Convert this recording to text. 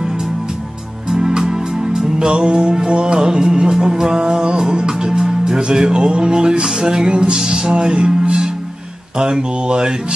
No one around, you're the only thing in sight. I'm light.